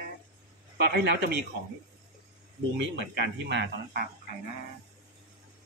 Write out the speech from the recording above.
ตอนที่แล้วจะมีของ บูมิเหมือนกันที่มาตอนนั้นปลาของใครนะ